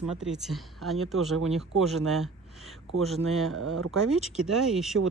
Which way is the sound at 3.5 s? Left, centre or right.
Right.